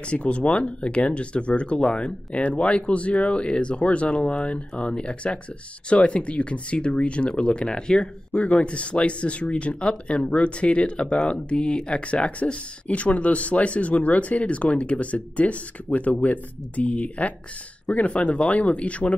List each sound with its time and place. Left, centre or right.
0.1 s speech: left
8.4 s speech: left